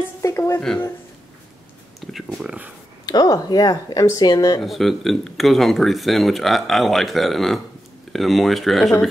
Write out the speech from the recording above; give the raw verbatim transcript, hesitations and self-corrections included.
Take a whiff yeah. of this. Get your whiff. Oh, yeah, I'm seeing that. Yeah, so it, it goes on pretty thin, which I, I like that in a in a moisturizer. Uh-huh.